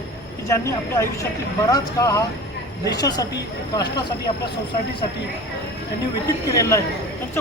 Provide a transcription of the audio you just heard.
की ज्यांनी आपल्या आयुष्यातील बराच काळ हा देशासाठी, राष्ट्रासाठी, आपल्या सोसायटीसाठी त्यांनी व्यतीत केलेला आहे. त्यांचं.